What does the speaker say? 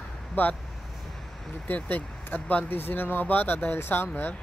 But, take advantage din ng mga bata dahil summer.